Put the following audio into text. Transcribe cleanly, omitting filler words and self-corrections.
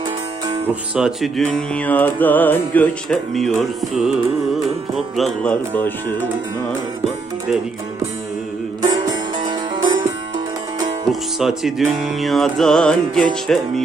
Ruhsatı dünyadan göçemiyorsun, topraklar başına vay deli gönül. Ruhsatı dünyadan geçemiyorsun.